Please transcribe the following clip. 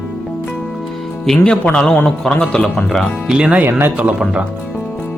எங்கே போனாலும் ஒன்று குரங்க தொல்லை பண்ணுறான், இல்லைன்னா என்ன தொல்லை பண்ணுறான்.